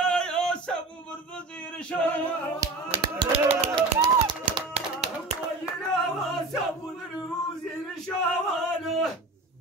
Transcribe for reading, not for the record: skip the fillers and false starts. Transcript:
يا سبو برضو زير شوان.